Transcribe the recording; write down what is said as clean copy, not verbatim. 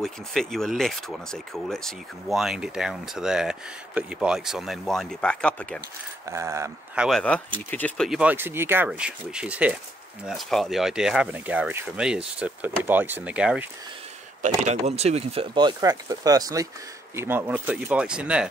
We can fit you a lift one, as they call it, so you can wind it down to there, put your bikes on, then wind it back up again. However, you could just put your bikes in your garage, which is here. And that's part of the idea of having a garage for me, is to put your bikes in the garage. But if you don't want to, we can fit a bike rack. But personally, you might want to put your bikes in there.